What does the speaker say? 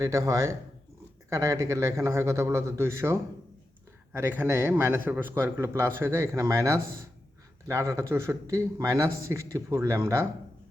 এটা হয় কাটাকাটি করলে এখানে হয় কত বলতো? 200। আর এখানে মাইনাসের উপর স্কোয়ার করলে প্লাস হয়ে যায়, এখানে মাইনাস, তাহলে 8 8 64, -64 ল্যামডা।